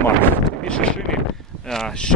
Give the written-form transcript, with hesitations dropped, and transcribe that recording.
Макс. Тим більше шини.